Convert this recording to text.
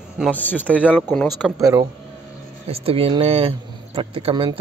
No sé si ustedes ya lo conozcan, pero este viene prácticamente.